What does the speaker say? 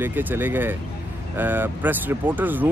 लेके चले गए प्रेस रिपोर्टर्स।